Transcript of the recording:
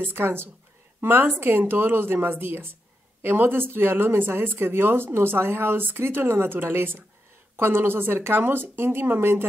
Descanso, más que en todos los demás días. Hemos de estudiar los mensajes que Dios nos ha dejado escrito en la naturaleza. Cuando nos acercamos íntimamente